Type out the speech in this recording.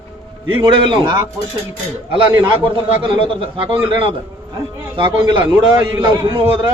ಈಗ ನೋಡೇವಿಲ್ಲ ನಾವು. 4 ವರ್ಷ ಆಗಿತ್ತು ಅದು. ಅಲ್ಲ, ನೀ 4 ವರ್ಷ ಸಾಕು, 40 ವರ್ಷ ಸಾಕೋಂಗಿಲ್ಲ. ಏನದ ಸಾಕೋಂಗಿಲ್ಲ ನೋಡ. ಈಗ ನಾವು ಸುಮ್ಮನೆ ಹೋದ್ರ.